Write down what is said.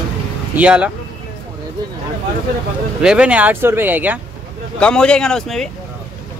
ये वाला रेबन है, 800 रुपये का है क्या? कम हो जाएगा ना उसमें भी?